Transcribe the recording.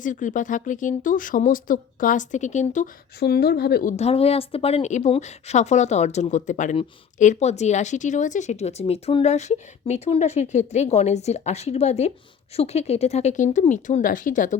কৃপা থাকলে কিন্তু সমস্ত কাজ থেকে কিন্তু সুন্দরভাবে উদ্ধার হয়ে আসতে পারেন এবং সফলতা অর্জন করতে পারেন। এরপর যে রাশিটি রয়েছে সেটি হচ্ছে মিথুন রাশি। মিথুন রাশির ক্ষেত্রে গণেশজির আশীর্বাদে সুখে কেটে থাকে কিন্তু মিথুন রাশি জাতক।